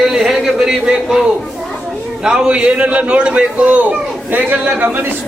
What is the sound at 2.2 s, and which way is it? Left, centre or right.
A man's voice, centre.